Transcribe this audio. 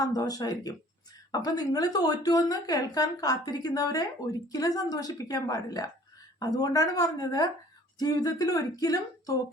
സന്തോഷമായിരിക്കും. അപ്പൊ നിങ്ങൾ തോറ്റുവെന്ന് കേൾക്കാൻ കാത്തിരിക്കുന്നവരെ ഒരിക്കലും സന്തോഷിപ്പിക്കാൻ പാടില്ല. അതുകൊണ്ടാണ് പറഞ്ഞത്, ജീവിതത്തിൽ ഒരിക്കലും.